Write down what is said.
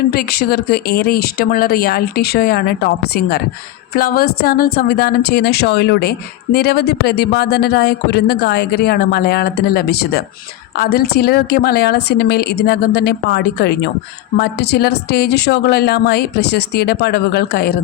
പ്രേക്ഷകർക്ക് ഏറെ ഇഷ്ടമുള്ള reality ഷോയാണ് top singer. Flowers channel സംവിധാനം ചെയ്യുന്ന ഷോയിലൂടെ നിരവധി പ്രതിഭാധനരായ കുരുന്ന് ഗായകരെയാണ് മലയാളത്തിന് ലഭിച്ചത്. അതിൽ ചിലരൊക്കെ മലയാള സിനിമയിൽ ഇതിനകം തന്നെ പാടിക്കഴിഞ്ഞു. മറ്റു ചിലർ സ്റ്റേജ് ഷോകളെല്ലാമായി പ്രശസ്തിയുടെ പടവുകൾ കയറുന്നു.